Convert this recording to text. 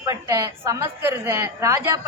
பட்ட சமஸ்கிருத ராஜா.